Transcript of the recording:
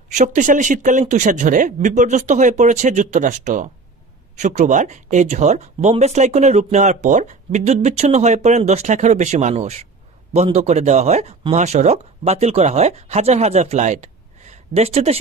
শক্তিশালী শীতকালীন তুষারঝড়ে বিপর্যস্ত হয়ে পড়েছে যুক্তরাষ্ট্র। শুক্রবার এই ঝড় বোম্বে সাইক্লোনের রূপ নেওয়ার পর বিদ্যুৎ বিচ্ছিন্ন হয়ে পড়েন 10 লাখেরও বেশি মানুষ। বন্ধ করে দেওয়া হয় মহাসড়ক, বাতিল করা হয় হাজার হাজার ফ্লাইট। দেশটিতে।